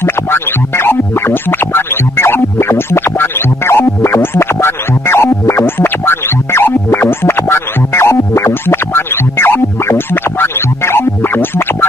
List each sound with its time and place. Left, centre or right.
0.0 s music: left